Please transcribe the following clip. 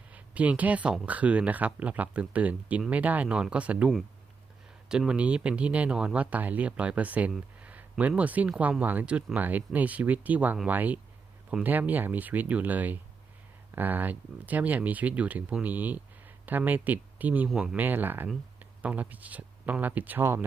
เพียงแค่2 คืนนะครับ หลับๆตื่นๆ กินไม่ได้นอนก็สะดุ้ง จนวันนี้เป็นที่แน่นอนว่าตายเรียบ100%เหมือนหมดสิ้นความหวังจุดหมายในชีวิตที่วางไว้ ผมแทบไม่อยากมีชีวิตอยู่เลย แทบไม่อยากมีชีวิตอยู่ถึงพรุ่งนี้ ถ้าไม่ติดที่มีห่วงแม่หลาน ต้องรับผิดชอบนะ